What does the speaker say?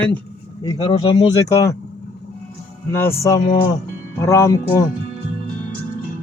І хороша музика на самого ранку.